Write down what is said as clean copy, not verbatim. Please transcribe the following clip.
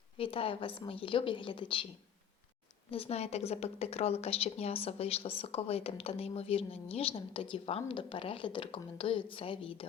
Вітаю вас, мої любі глядачі! Не знаєте, як запекти кролика, щоб м'ясо вийшло соковитим та неймовірно ніжним, тоді вам до перегляду рекомендую це відео.